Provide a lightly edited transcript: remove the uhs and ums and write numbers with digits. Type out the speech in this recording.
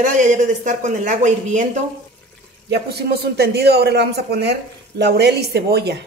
Ya debe de estar con el agua hirviendo. Ya pusimos un tendido, ahora le vamos a poner laurel y cebolla.